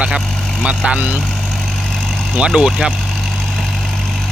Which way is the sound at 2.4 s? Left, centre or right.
Centre.